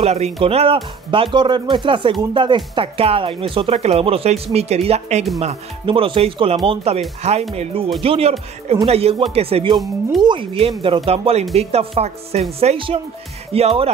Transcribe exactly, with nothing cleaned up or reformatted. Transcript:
La Rinconada va a correr nuestra segunda destacada y no es otra que la número seis, mi querida Egma. Número seis con la monta de Jaime Lugo junior Es una yegua que se vio muy bien derrotando a la invicta Fact Sensation y ahora